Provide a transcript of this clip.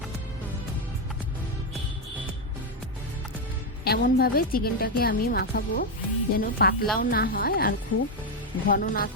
এমনভাবে চিকেনটাকে আমি মাখাবো যেন পাতলাও না হয় আর খুব ঘন না।